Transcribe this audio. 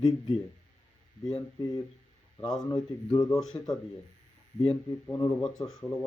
দিক দিয়ে, বিএনপির রাজনৈতিক দূরদর্শিতা দিয়ে, বিএনপি 15 বছর 16।